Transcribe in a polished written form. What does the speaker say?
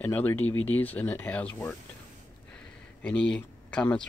and other DVDs, and it has worked. Any comments